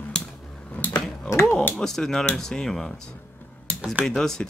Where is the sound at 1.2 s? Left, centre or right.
Left.